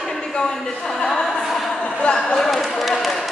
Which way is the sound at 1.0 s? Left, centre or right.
Centre.